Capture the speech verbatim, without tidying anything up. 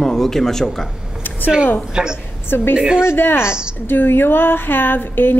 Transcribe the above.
問を受けましょうか。 So, so before that, do you all have any?